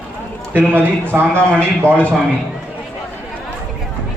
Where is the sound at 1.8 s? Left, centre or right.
Centre.